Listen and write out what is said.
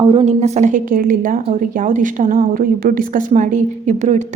ಅವರು ನಿನ್ನ ಸಲಹೆ ಕೇಳಲಿಲ್ಲ. ಅವ್ರಿಗೆ ಯಾವ್ದು ಇಷ್ಟನೋ ಅವರು ಇಬ್ಬರು ಡಿಸ್ಕಸ್ ಮಾಡಿ ಇಬ್ಬರು ಇರ್ತಾರೆ.